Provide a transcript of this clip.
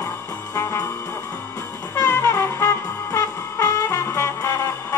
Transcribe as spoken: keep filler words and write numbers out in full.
(no speech)